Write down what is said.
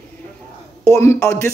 Or